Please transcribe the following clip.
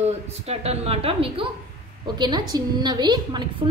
Stud అనమాట మీకు, ఓకేనా? చిన్నవి మనకి ఫుల్.